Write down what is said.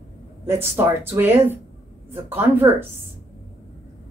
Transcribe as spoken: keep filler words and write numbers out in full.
Let's start with the converse.